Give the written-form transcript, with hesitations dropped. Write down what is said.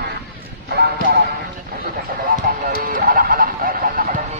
Pelanggaran untuk kesebelasan dari anak-anak Edan Akademi.